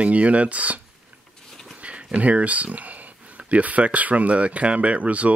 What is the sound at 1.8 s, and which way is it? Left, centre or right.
Speech, right.